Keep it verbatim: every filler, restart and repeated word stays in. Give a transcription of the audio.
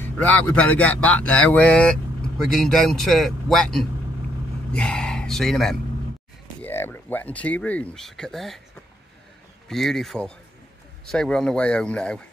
Right, we better get back now. We're, we're going down to Wetton. Yeah, see you in a minute. Yeah, we're at Wetton Tea Rooms. Look at there. Beautiful. So we're on the way home now.